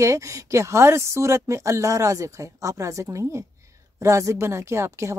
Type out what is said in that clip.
है कि हर सूरत में अल्लाह राज़िक है, आप राज़िक नहीं है। राज़िक बना के आपके।